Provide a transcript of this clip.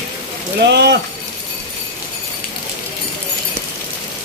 बोलो।